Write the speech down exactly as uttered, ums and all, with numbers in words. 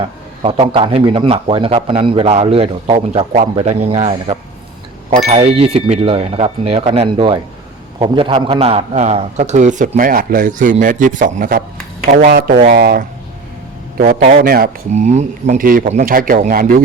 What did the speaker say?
เราต้องการให้มีน้ำหนักไว้นะครับ เพราะนั้นเวลาเลื่อยเดี๋ยวโต๊ะมันจะคว่ำไปได้ง่าย ๆนะครับ ก็ใช้ ยี่สิบ มิลเลยนะครับ เนื้อก็แน่นด้วย ผมจะทำขนาดอ่าก็คือสุดไม้อัดเลยคือเมตรยี่สิบสองนะครับ เพราะว่าตัว ตัวโต๊ะเนี่ยผมบางทีผมต้องใช้เกี่ยวกับงานบิว